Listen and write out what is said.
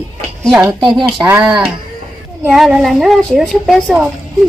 Giờ tê thế sao? Nhà là nó chỉ có sắp bé sao.